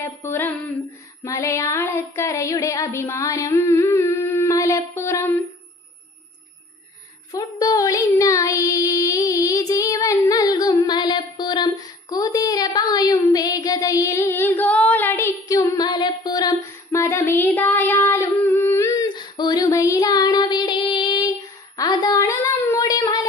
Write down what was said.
മലപ്പുറം, മലയാളക്കരയുടെ അഭിമാനം മലപ്പുറം. ഫുട്ബോളിനായി ജീവൻ നൽകും മലപ്പുറം, കുതിര പായും വേഗതയിൽ ഗോളടിക്കും മലപ്പുറം. മതമേതായാലും ഒരുമയിലാണവിടെ, അതാണ് നമ്മുടെ.